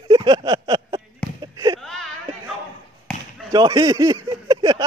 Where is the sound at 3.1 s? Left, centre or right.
Centre.